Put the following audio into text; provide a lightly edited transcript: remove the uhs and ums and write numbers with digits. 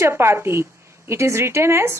Chapati. It is written as